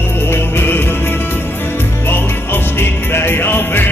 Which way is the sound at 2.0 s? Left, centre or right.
Left.